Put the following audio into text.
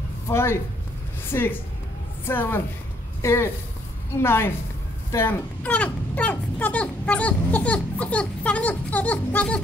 5, 6, 7, 8, 9, 10. 11, 12, 13, 14, 15, 16, 17, 18, 19.